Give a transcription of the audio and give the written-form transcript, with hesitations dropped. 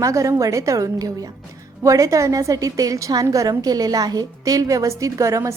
गरमागरम वडे तळून घेऊया. वडे तळण्यासाठी तेल छान गरम केलेलं आहे. तेल व्यवस्थित गरम.